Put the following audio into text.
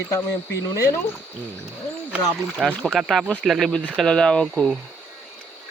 Kita mo yung pino na yan, oh. Ay, grabe yung Tapos pagkatapos, lagay mo doon sa kalawang ko.